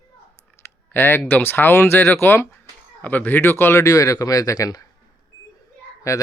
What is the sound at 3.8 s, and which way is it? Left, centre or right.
Speech, left.